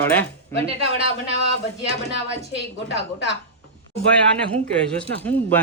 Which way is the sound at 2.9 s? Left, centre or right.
Left.